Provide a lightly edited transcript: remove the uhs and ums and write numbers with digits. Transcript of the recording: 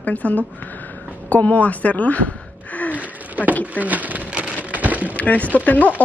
Pensando cómo hacerla. Aquí tengo esto. Tengo